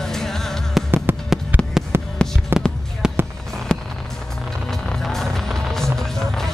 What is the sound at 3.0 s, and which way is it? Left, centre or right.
Fireworks, centre.